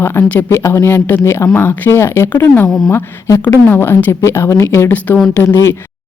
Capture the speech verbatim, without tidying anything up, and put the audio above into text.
అని చెప్పి అవని అంటుంది. అమ్మ అక్షయ, ఎక్కడున్నావమ్మా, ఎక్కడున్నావు అని చెప్పి అవని ఏడుస్తూ ఉంటుంది.